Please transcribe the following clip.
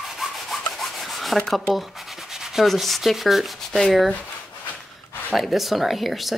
Had a couple, there was a sticker there, like this one right here. So